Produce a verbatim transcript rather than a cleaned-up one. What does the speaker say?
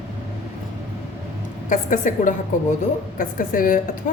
ಕಸಕಸೆ ಕೂಡ ಹಾಕ್ಕೋಬೋದು, ಕಸಕಸೆ ಅಥವಾ.